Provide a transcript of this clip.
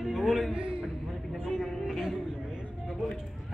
Nggak boleh. Aduh, gimana pinjam dong yang Nggak boleh, cuy.